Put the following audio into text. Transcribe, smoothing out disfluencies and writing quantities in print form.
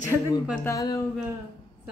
बताना होगा।